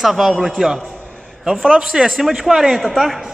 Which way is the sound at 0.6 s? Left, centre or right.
Centre.